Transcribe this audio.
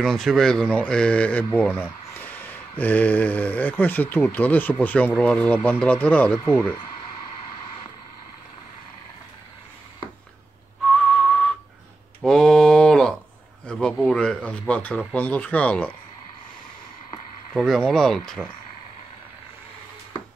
Non si vedono, è buona. E questo è tutto. Adesso possiamo provare la banda laterale pure. Vola! E va pure a sbattere a fondo scala. Proviamo l'altra.